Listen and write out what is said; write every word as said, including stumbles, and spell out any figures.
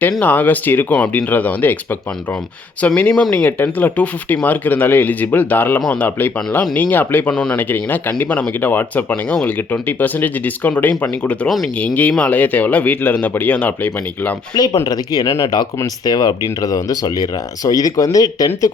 Ten August இருக்கும் அப்படின்றத வந்து எக்ஸ்பெக்ட் பண்ணுறோம். ஸோ மினிமம் நீங்கள் டென்த்தில் two fifty mark இருந்தாலே எலிஜிபிள். தாராளமாக வந்து அப்ளை பண்ணலாம். நீங்கள் அப்ளை பண்ணணும்னு நினைக்கிறீங்கன்னா கண்டிப்பாக நம்மக்கிட்ட வாட்ஸ்அப் பண்ணுங்கள். உங்களுக்கு டுவெண்ட்டி பர்சன்டேஜ் டிஸ்கவுண்ட்டோடையும் பண்ணி கொடுத்துருவோம். நீங்கள் எங்கேயுமே அலைய தேவையில்ல, வீட்டில் இருந்தபடியே வந்து அப்ளை பண்ணிக்கலாம். அப்ளை பண்ணுறதுக்கு என்னென்ன டாக்குமெண்ட்ஸ் தேவை அப்படின்றத வந்து சொல்லிடுறேன். ஸோ இதுக்கு வந்து டென்த்து.